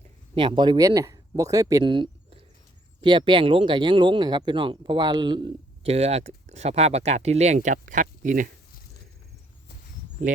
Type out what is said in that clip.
เนี่ยบริเวณเนี่ยบ่เคยเป็น เพลี้ยแป้งลงก็ยังลงนะครับพี่น้องเพราะว่า เจอสภาพอากาศที่แล้งจัดคักปีนี้